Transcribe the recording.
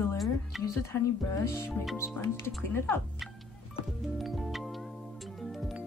Use a tiny brush, makeup sponge to clean it up.